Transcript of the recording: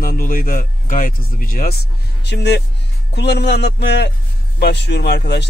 Dolayı da gayet hızlı bir cihaz. Şimdi kullanımını anlatmaya başlıyorum arkadaşlar.